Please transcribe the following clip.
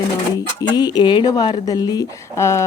ನೋಡಿ, ಈ 7 ವಾರದಲ್ಲಿ.